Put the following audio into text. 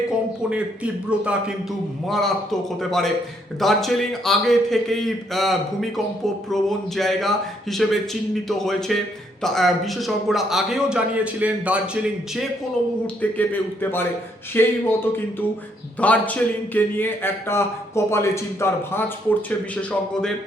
কম্পনের তীব্রতা কিন্তু মারাত্মক হতে পারে। দার্জিলিং আগে থেকেই ভূমিকম্প প্রবণ জায়গা হিসেবে চিহ্নিত হয়েছে। বিশেষজ্ঞরা আগেও জানিয়েছিলেন দার্জিলিং যে কোনো মুহূর্তে কেঁপে উঠতে পারে। সেই মতো কিন্তু দার্জিলিংকে নিয়ে একটা কপালে চিন্তার ভাঁজ পড়ছে বিশেষজ্ঞদের।